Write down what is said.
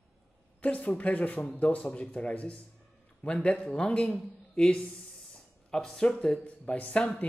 Thirst for pleasure from those objects arises when that longing is obstructed by something.